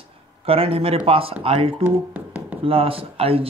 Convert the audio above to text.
Current है मेरे पास I2 plus I।